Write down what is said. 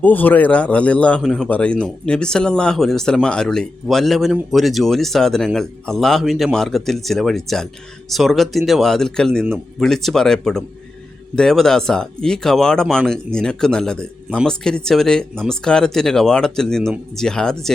അബൂ ഹുറൈറ റളിയല്ലാഹു അൻഹു പറയുന്നു, നബി സല്ലല്ലാഹു അലൈഹി വസല്ലമ അരുളി, വല്ലവനും ഒരു ജോലി സാധനങ്ങൾ അള്ളാഹുവിന്റെ മാർഗത്തിൽ ചിലവഴിച്ചാൽ സ്വർഗത്തിന്റെ വാതിൽക്കൽ നിന്നും വിളിച്ചു പറയപ്പെടും, ദേവദാസ, ഈ കവാടമാണ് നിനക്ക് നല്ലത്. നമസ്കരിച്ചവരെ നമസ്കാരത്തിന്റെ കവാടത്തിൽ നിന്നും ജിഹാദ്.